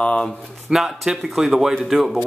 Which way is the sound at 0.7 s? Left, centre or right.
Centre.